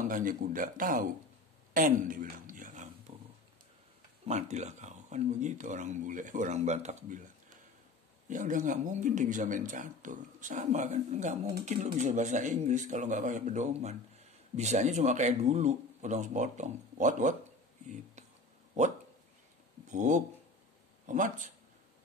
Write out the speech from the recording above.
Langkahnya kuda? Tahu. N, dia bilang. Ya ampun, matilah kau. Kan begitu orang bule, orang Batak bilang. Ya udah nggak mungkin dia bisa main catur. Sama kan, nggak mungkin lu bisa bahasa Inggris kalau nggak pakai pedoman. Bisanya cuma kayak dulu, potong-potong. What, what? Gitu. What? Book. How much?